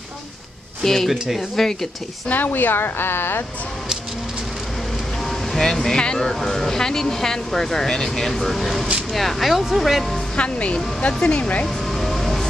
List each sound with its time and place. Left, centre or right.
0.8 s speech: centre
2.2 s speech: left
5.5 s speech: centre
10.3 s speech: left
11.6 s music: centre